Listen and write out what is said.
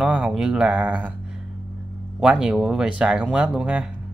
Nó hầu như là quá nhiều về xài không hết luôn ha.